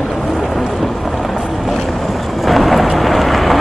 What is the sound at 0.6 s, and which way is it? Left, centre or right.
Boat, centre.